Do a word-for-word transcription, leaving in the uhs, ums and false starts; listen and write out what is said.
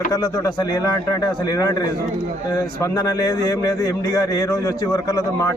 వర్కర్లతో అసలు ఎలా అంటే అంటే అసలు ఎలాంటి స్పందన లేదు, ఏం లేదు. ఎండి గారు ఏ రోజు వచ్చి వర్కర్లతో మాట్లాడి.